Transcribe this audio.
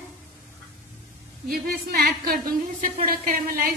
ये भी इसमें ऐड कर दूंगी। इससे थोड़ा कैरामलाइज।